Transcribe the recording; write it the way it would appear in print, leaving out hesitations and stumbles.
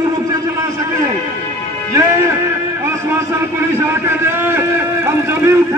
रूप से चला सके। ये आश्वासन पुलिस आके दे, हम जब भी।